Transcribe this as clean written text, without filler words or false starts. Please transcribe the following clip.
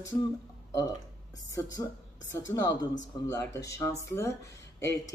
Satın aldığınız konularda şanslı.